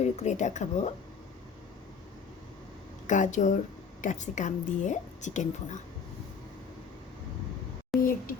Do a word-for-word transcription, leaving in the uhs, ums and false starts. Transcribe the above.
তৈরি করে দেখাবো গাজর ক্যাপসিকাম দিয়ে চিকেন ভুনা। আমি একটি।